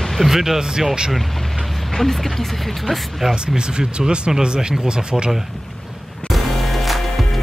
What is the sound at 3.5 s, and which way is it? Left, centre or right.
Speech, right.